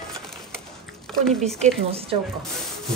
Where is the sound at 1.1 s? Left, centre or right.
Centre.